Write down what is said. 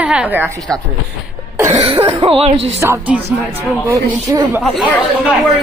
Okay, actually stop, please. Why don't you stop these nuts from going into your mouth?